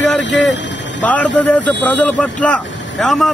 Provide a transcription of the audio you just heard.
గారికి భారతదేశ ప్రజల పట్ల ప్రేమ.